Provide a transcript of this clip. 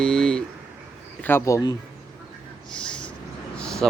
ครับผม